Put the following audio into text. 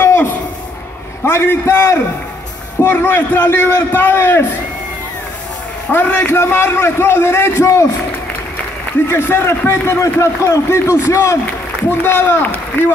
A gritar por nuestras libertades, a reclamar nuestros derechos y que se respete nuestra Constitución fundada y